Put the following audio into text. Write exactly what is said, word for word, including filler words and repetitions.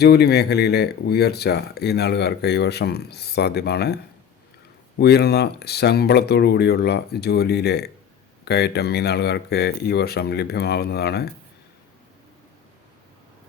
ജോലി മേഖലയിലെ ഉയർച്ച ഈ നാളുകാർക്ക് ഈ വർഷം സാധ്യമാണ്. ഉയർന്ന ശമ്പളത്തോടു കൂടിയുള്ള ജോലിയിലെ കയറ്റം ഈ നാളുകാർക്ക് ഈ വർഷം ലഭ്യമാവുന്നതാണ്.